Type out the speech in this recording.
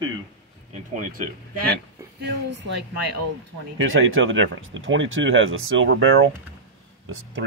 2 and 22. That feels like my old 22. Here's how you tell the difference. The 22 has a silver barrel. The